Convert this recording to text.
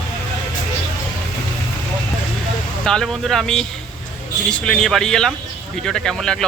তাহলে বন্ধুরা আমি জিনিসগুলো নিয়ে বাড়ি গেলাম। ভিডিওটা কেমন লাগলো?